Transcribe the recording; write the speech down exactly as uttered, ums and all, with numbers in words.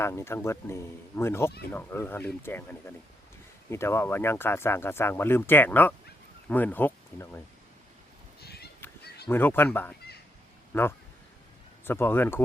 างนี่ทั้งเบิดนี่หมื่นหกพันพี่น้องเออเฮาลืมแจ้งอันนี้ก็นี่ มีแต่ว่าว่ายังค่าสร้างค่าสร้างมาลืมแจ้งเนาะ หมื่นหกพันพี่น้องเอ้ย หมื่นหกพันบาท เนาะ เฉพาะเฮือนครัว